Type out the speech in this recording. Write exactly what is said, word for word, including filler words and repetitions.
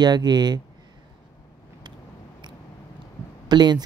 के प्लेन्स।